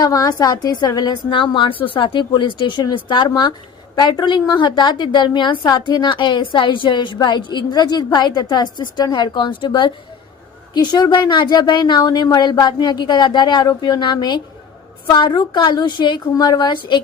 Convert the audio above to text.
સાથે સર્વેલન્સના માણસો સાથે પોલીસ સ્ટેશન વિસ્તારમાં પેટ્રોલિંગમાં હતા. તે દરમિયાન સાથેના એએસઆઈ જયેશભાઈ ઇન્દ્રજીતભાઈ તથા assistant head constable Kishorbhai Najabhai નાઓને મળેલ બાતમી હકીકત આધારે આરોપીઓ નામે ફારૂક કાલુ શેખ, ઉંમર વર્ષ.